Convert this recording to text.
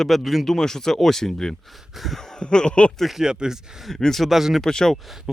Він думає, що це осінь, блін. От таке. Тобто він ще навіть не почав. Ну,